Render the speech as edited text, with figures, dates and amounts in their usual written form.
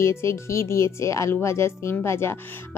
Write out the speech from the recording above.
দিয়েছে, ঘি দিয়েছে, আলু ভাজা, সিম ভাজা।